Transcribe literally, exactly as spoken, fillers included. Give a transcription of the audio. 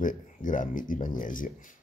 Grammi di magnesio.